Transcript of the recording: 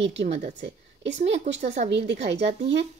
की मदद से। इसमें कुछ तस्वीर दिखाई जाती हैं।